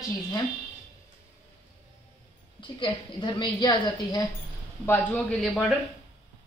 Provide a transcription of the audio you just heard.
चीज़ है, ठीक है। इधर में ये आ जाती है बाजुओं के लिए बॉर्डर।